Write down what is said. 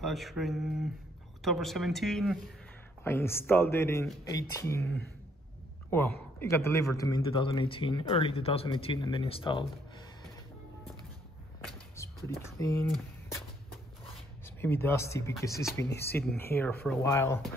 Manufactured in October 17. I installed it in 18. Well, it got delivered to me in 2018, early 2018, and then installed. It's pretty clean. It's maybe dusty because it's been sitting here for a while.